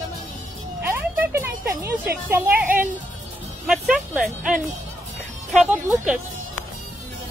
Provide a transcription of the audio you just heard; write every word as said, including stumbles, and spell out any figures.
And I recognize that music somewhere in Mazatlán and Cabo Lucas.